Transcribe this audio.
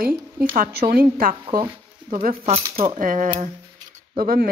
Mi faccio un intacco dove ho fatto, dove ho